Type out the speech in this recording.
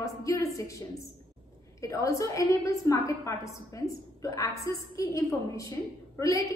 Jurisdictions. It also enables market participants to access key information relating